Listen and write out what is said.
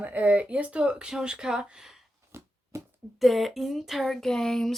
Jest to książka The Intergames.